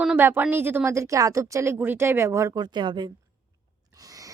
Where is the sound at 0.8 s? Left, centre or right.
Right.